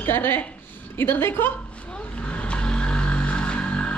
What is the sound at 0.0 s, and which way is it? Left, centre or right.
Speech, left.